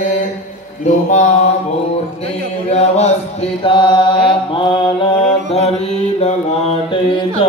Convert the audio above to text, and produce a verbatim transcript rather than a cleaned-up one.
धूमामूर्ध्नि व्यवस्थिता। मालाधरी ललाटे च।